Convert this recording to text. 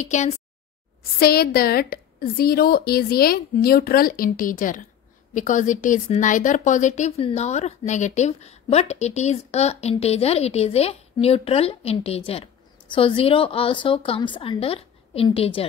We can say that 0 is a neutral integer because it is neither positive nor negative, but it is a integer, it is a neutral integer. So 0 also comes under integer.